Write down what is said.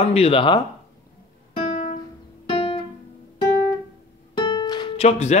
Bir daha. Çok güzel.